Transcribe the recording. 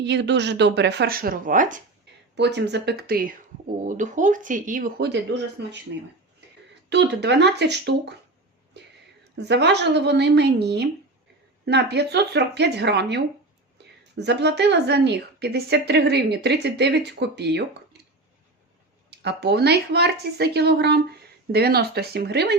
Їх дуже добре фарширувати, потім запекти у духовці, і виходять дуже смачними. Тут 12 штук. Заважили вони мені на 545 грамів. Заплатила за них 53 гривні 39 копійок. А повна їх вартість за кілограм 97 гривень.